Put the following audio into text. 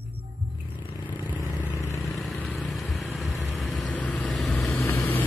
(no speech)